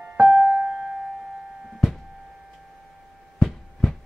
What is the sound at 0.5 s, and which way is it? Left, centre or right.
Keyboard, centre.